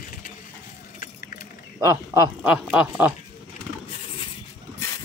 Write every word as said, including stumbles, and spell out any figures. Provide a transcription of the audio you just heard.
Ah, ah, ah, ah, ah.